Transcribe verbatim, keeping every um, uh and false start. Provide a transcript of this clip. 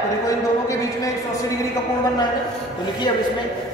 तो देखो इन दोनों के बीच में एक सौ अस्सी डिग्री का कोण बनना है ना, तो लिखिए अब इसमें।